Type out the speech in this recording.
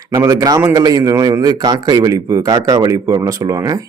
நமது கிராமங்களில் இந்த நோய் வந்து காக்கை வலிப்பு, காக்கா வலிப்பு அப்படின்னு சொல்லுவாங்க.